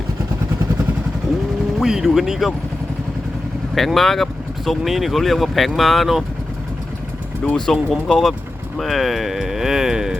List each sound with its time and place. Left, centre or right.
1.8 s speech: centre
3.8 s speech: centre
7.4 s speech: centre